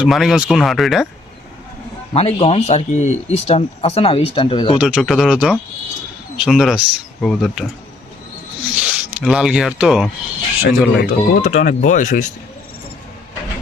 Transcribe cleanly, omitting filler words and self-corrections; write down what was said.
মানিকগঞ্জ কোন হাট ওইটা? মানিকগঞ্জ আর কি, স্ট্যান্ড আছে না, স্ট্যান্ড। কবুতর চোখটা ধরো তো, সুন্দর আছে কবুতরটা, লাল ঘিয়ার তো সুন্দর লাগে কবুতর। কবুতরটা অনেক বয়স হয়েছে।